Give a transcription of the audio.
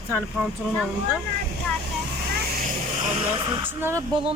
Bir tane pantolon alındı. Ondan sonra Çınar'a balon.